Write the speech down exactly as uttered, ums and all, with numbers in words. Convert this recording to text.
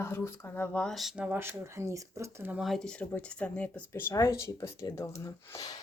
Нагрузка на ваш, на ваш організм. Просто намагайтесь робити все не поспішаючи і послідовно.